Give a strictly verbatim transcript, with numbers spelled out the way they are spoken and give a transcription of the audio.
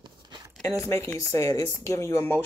And it's making you sad. It's giving you emotional.